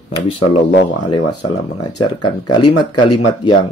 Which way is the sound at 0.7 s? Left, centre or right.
Left.